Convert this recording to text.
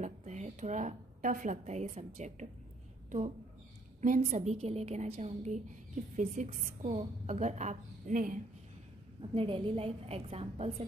लगता है, थोड़ा टफ लगता है ये सब्जेक्ट। तो मैं इन सभी के लिए कहना चाहूँगी कि फ़िज़िक्स को अगर आपने अपने daily life example से।